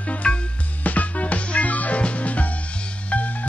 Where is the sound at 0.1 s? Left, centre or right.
Left.